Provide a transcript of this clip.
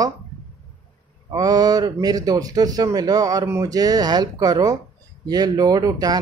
और मेरे दोस्तों से मिलो और मुझे हेल्प करो ये लोड उठाने।